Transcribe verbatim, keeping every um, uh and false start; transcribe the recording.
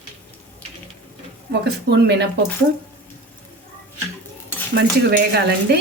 ఒక స్పూన్ మినపప్పు. మంచిగా వేగాలండి.